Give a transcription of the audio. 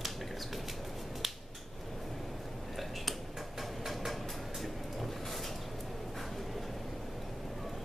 That guy's good. Fetch. Yep.